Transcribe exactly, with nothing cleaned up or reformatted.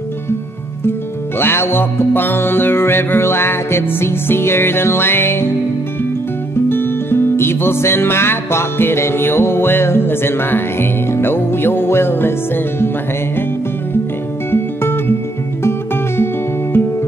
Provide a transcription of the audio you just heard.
Well, I walk upon the river like it's easier than land. Evil's in my pocket and your will is in my hand. Oh, your will is in my hand.